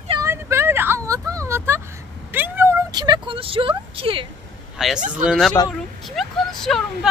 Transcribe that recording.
Yani böyle anlata anlata bilmiyorum kime konuşuyorum ki. Hayasızlığına bak. Kime konuşuyorum ben?